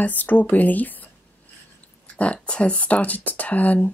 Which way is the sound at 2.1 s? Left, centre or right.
Left.